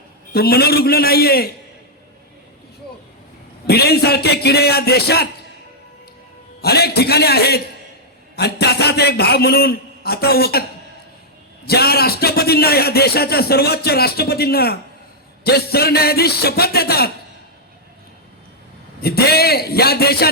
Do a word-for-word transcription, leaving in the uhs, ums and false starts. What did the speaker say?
तो मनोरुग्ण नाहीये. भिडेंसारखे किडे या देशात अनेक ठिकाणी आहेत आणि त्याचाच एक भाग म्हणून आता वक्त ज्या राष्ट्रपतींना, या देशाच्या सर्वोच्च राष्ट्रपतींना जे सरन्यायाधीश शपथ देतात, ते या देशात.